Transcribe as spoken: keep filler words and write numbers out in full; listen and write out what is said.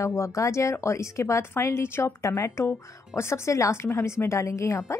हुआ गाजर और इसके बाद finally chop tomato और सबसे लास्ट में हम इसमें डालेंगे यहाँ पर।